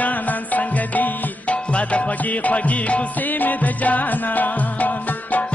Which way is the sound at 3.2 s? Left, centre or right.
Left.